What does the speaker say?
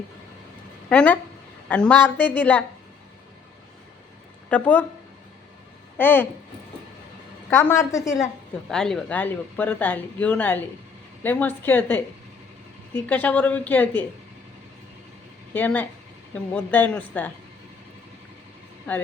है ना? आणि मारते तिला. टपू, ए, का मारते तिला? तो आली बघ, आली बघ, परत आली, घेऊन आली. लय मस्त खेळते ती. कशाबरोबर खेळते. हे नाही, हे मुद्दा आहे नुसता. अरे.